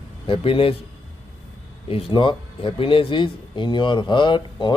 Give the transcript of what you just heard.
Happiness is not, happiness is in your heart.